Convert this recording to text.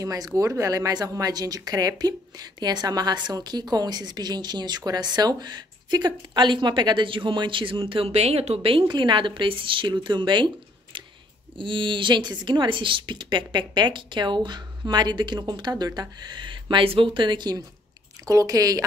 Mais gordo, ela é mais arrumadinha de crepe. Tem essa amarração aqui com esses pigentinhos de coração. Fica ali com uma pegada de romantismo também. Eu tô bem inclinada pra esse estilo também. E, gente, vocês ignoram esse pic, pack, pack, pack, que é o marido aqui no computador, tá? Mas voltando aqui, coloquei.